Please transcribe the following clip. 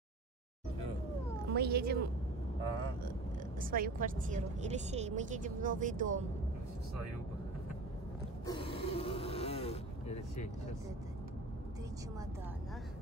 Мы едем в свою квартиру. Елисей, мы едем в новый дом. В свою. Елисей, сейчас. Вот это. Три чемодана.